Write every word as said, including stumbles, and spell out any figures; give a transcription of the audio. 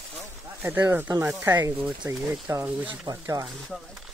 Cái đó tôi nói thay của chỉ cho của chỉ bỏ cho.